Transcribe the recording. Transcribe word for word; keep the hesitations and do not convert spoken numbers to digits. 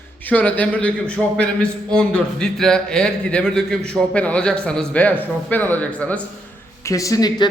Şöyle demir döküm şofbenimiz on dört litre. Eğer ki demir döküm şofben alacaksanız veya şofben alacaksanız kesinlikle.